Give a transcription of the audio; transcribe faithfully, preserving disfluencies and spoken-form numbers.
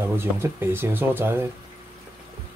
无像这白色所在咧。